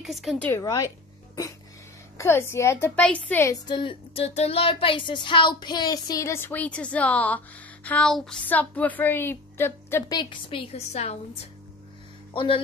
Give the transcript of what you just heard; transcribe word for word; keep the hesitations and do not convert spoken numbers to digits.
Can do, right? Because, yeah, the bass is, the, the, the low bass is how piercy the tweeters are, how subwoofery the, the big speakers sound on the